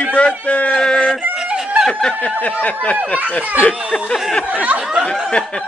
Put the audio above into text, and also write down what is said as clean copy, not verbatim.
Birthday!